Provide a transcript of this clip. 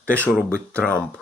Те, що робить Трамп.